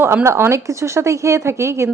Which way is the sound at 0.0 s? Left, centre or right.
Right.